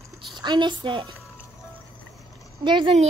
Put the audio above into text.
I missed it. There's a